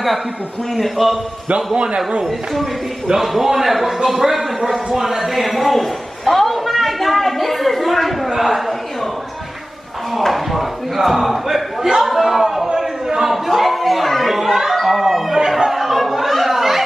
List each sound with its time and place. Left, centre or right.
0.7 s a man's voice: centre
3.2 s a man's voice: centre
10.2 s speech: centre
12.6 s a sound: right
13.5 s speech: centre
15.7 s a sound: centre